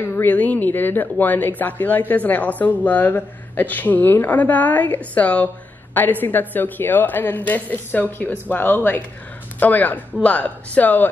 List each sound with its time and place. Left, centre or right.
0.0 s speech: left